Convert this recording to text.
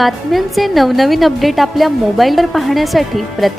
बातम्यांचे नवनवीन अपडेट आपल्या मोबाईलवर पाहण्यासाठी.